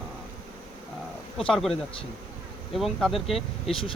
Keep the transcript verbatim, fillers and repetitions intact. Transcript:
প্রচার করে যাচ্ছি এবং তাদেরকে এই।